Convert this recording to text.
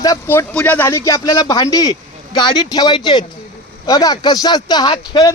आता पोटपूजा झाली की आपल्याला भांडी गाडीत ठेवायचे. बघा कसं असतं हा खेळ.